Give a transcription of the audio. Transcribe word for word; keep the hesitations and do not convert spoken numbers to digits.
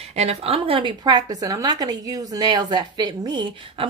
And if I'm gonna be practicing, I'm not gonna use nails that fit me. I'm